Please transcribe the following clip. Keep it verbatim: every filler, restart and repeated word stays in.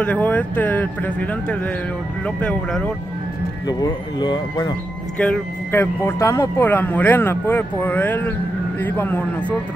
Dejó este el presidente de López Obrador. Lo, lo, bueno. Que, que votamos por la Morena, pues por él íbamos nosotros.